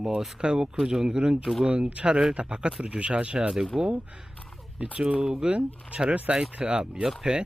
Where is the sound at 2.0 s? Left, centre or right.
Right.